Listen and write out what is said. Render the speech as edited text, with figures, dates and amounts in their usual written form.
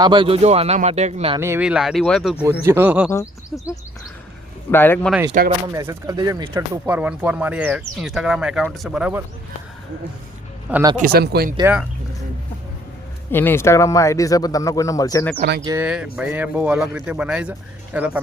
હા ભાઈ, જોજો, આના માટે એક નાની એવી લાડી હોય તો ગોતજો. ડાયરેક્ટ મને ઇન્સ્ટાગ્રામમાં મેસેજ કરી દેજો. Mister 2414 મારી ઇન્સ્ટાગ્રામ એકાઉન્ટ છે, બરાબર? અને કિશન કોઈન ત્યાં એની ઇન્સ્ટાગ્રામમાં આઈડી છે, પણ તમને કોઈને મળશે નહીં, કારણ કે ભાઈ બહુ અલગ રીતે બનાવી છે, એટલે.